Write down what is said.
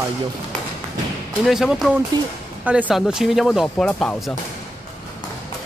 E noi siamo pronti. Alessandro, ci vediamo dopo la pausa.